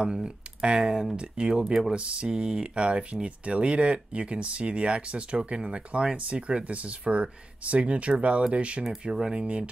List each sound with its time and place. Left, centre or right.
0.0 s speech: right
9.1 s speech: centre
9.4 s speech: right